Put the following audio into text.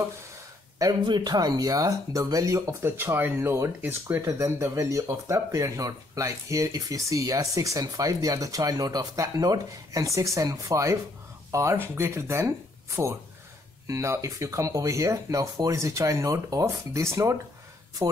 Every time, yeah, the value of the child node is greater than the value of the parent node. Like here, if you see, yeah, 6 and 5, they are the child node of that node, and 6 and 5 are greater than 4. Now if you come over here, now 4 is the child node of this node, 4